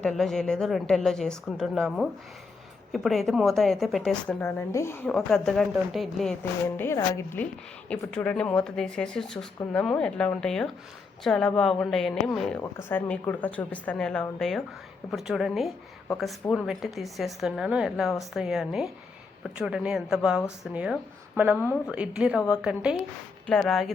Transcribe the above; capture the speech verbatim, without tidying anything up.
గంటల్లో చేయలేదు, రెంటల్లో చేసుకుంటున్నాము. ఇప్పుడైతే మూత అయితే పెట్టేస్తున్నానండి. ఒక అర్ధగంట ఉంటే ఇడ్లీ అయితే వేయండి, రాగి ఇడ్లీ. ఇప్పుడు చూడండి, మూత తీసేసి చూసుకుందాము ఎట్లా ఉంటాయో. చాలా బాగుండాయండి. మీ ఒకసారి మీకు కూడా చూపిస్తాను ఎలా ఉంటాయో. ఇప్పుడు చూడండి, ఒక స్పూన్ పెట్టి తీసేస్తున్నాను ఎలా వస్తాయో అని. ఇప్పుడు చూడండి ఎంత బాగా వస్తున్నాయో. మనము ఇడ్లీ రవ్వ కంటే ఇట్లా రాగి.